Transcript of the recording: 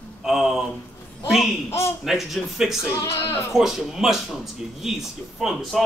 Beans, nitrogen fixators. Of course, your mushrooms, your yeast, your fungus, all.